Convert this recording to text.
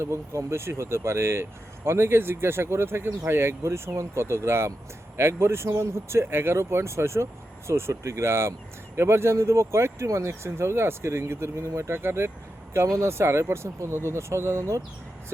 এবং কম বেশি হতে পারে। অনেকে জিজ্ঞাসা করে থাকেন, ভাই এক ভরি সমান কত গ্রাম? এক ভরি সমান হচ্ছে 11.664 গ্রাম। এবার জানিয়ে দেবো কয়েকটি মানি এক্সচেঞ্জ হাউসে আজকের ইঙ্গিতের বিনিময় টাকার রেট কেমন আছে, 2.5% প্রণোদনা সহ জানানোর।